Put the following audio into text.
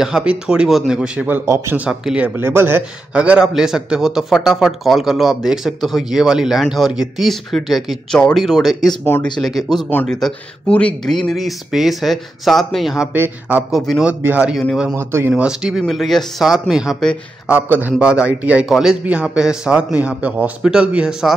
यहाँ पे थोड़ी बहुत नेगोशिएबल ऑप्शंस आपके लिए अवेलेबल है। अगर आप ले सकते हो तो फटाफट कॉल कर लो। आप देख सकते हो ये वाली लैंड है और ये 30 फीट की चौड़ी रोड है, इस बाउंड्री से लेके उस बाउंड्री तक पूरी ग्रीनरी स्पेस है। साथ में यहाँ पे आपको विनोद बिहारी महतो यूनिवर्सिटी भी मिल रही है, साथ में यहाँ पे आपका धनबाद ITI college भी यहाँ पे है, साथ में यहाँ पे हॉस्पिटल भी है, साथ।